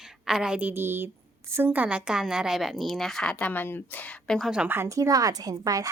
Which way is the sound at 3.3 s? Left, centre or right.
Left.